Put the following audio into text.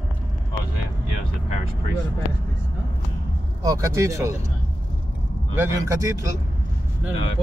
I was there. Yeah, I was the parish priest. You were a parish priest, no? Oh, cathedral. At that time. Were you in cathedral? No.